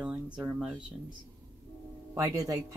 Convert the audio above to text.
Feelings or emotions? Why do they